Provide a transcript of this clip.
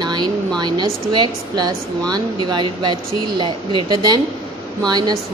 9 minus 2x plus 1 divided by 3 greater than minus.